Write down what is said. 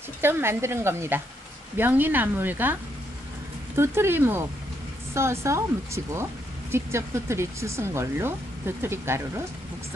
직접 만드는 겁니다. 명이나물과 도토리묵 써서 무치고 직접 도토리 주순 걸로 도토리 가루로 묵.